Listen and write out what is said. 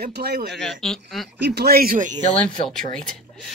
He'll play with you. He plays with you. He'll infiltrate.